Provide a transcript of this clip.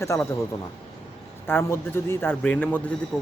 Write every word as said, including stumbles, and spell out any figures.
চালাতে হতো না। তার মধ্যে যদি, তার ব্রেনের মধ্যে যদি।